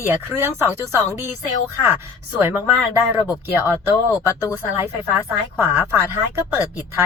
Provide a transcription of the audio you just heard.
เครื่อง 2.2 ดีเซลค่ะ สวยมาก ๆ ได้ระบบเกียร์ออโต้ ประตูสไลด์ไฟฟ้าซ้ายขวา ฝาท้ายก็เปิดปิดท้าย